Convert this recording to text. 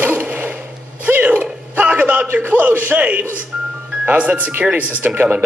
Phew! Talk about your close shaves. How's that security system coming?